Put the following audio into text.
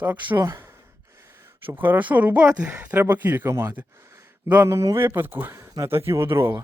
Так що, щоб хорошо рубати, треба кілька мати. В даному випадку на такі дрова.